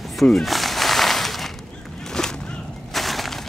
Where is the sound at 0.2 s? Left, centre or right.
Centre.